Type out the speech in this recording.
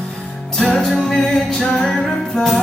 เธอจะมีใจหรือเปล่า